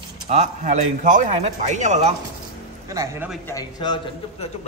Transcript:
Đó, hà liền khối 2,7 m nha bà con. Cái này thì nó bị chày sơ chỉnh chút chút.